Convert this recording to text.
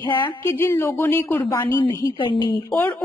है कि जिन लोगों ने कुर्बानी नहीं करनी और।